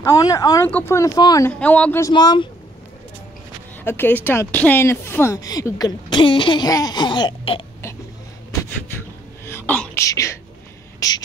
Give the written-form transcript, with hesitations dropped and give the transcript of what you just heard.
I wanna go play in the fun. And Walker's mom. Okay, it's time to play in the fun. We're gonna play. Oh.